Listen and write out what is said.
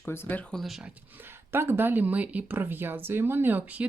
Зверху лежать. Так далі ми і пров'язуємо. Необхідно.